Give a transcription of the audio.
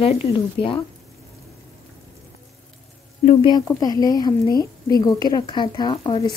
Red लोबिया। लोबिया को पहले हमने भिगो के रखा था और।